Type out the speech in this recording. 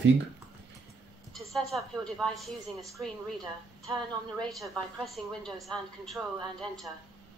To set up your device using a screen reader, turn on Narrator by pressing Windows and Control and Enter.